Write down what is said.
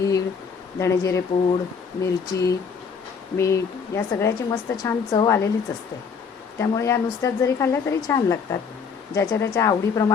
तीळ, धणेजिरे पूड, मिरची, मीठ या सगळ्याची मस्त छान चव आलेलीच असते. त्यामुळे या नुसत्याच जरी खाल्ल्या तरी छान लागतात. ज्याच्या त्याच्या आवडीप्रमाणे.